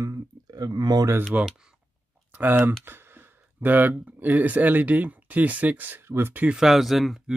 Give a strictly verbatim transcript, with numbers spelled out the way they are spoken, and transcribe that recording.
mode as well. Um, the it's L E D T six with two thousand.